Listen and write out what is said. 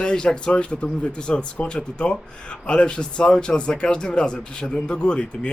Przejść jak coś, to mówię, tu sobie odskoczę, tu to, ale przez cały czas, za każdym razem przyszedłem do góry i tym.